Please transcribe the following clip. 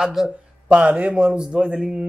Parei, mano, os dois ali.